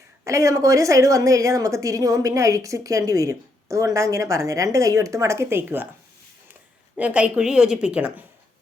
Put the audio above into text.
അല്ലെങ്കിൽ നമുക്ക് ഒരു സൈഡ് വന്നു കഴിഞ്ഞാൽ നമുക്ക് തിരിഞ്ഞു പോകും, പിന്നെ അഴിക്കേണ്ടി വരും. അതുകൊണ്ടാണ് ഇങ്ങനെ പറഞ്ഞത്. രണ്ട് കൈയും എടുത്ത് മടക്കി തയ്ക്കുക. കൈക്കുഴി യോജിപ്പിക്കണം.